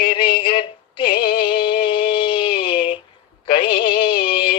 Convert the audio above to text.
கட்டி கை.